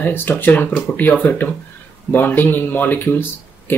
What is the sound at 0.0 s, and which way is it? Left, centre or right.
Speech, left.